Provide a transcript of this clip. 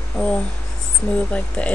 A little smooth like the